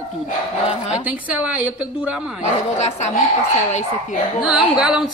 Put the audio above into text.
Tudo. Aí tem que selar ele pra ele durar mais. Mas eu vou gastar muito pra selar isso aqui. Não vou? Não, um galão de